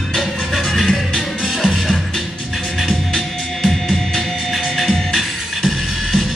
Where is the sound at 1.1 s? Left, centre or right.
Centre.